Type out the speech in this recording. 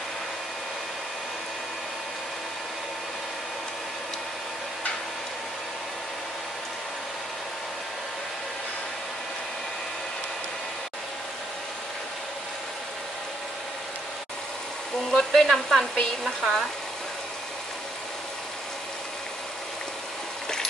ปรุงรสด้วยน้ำตาลปี๊บนะคะ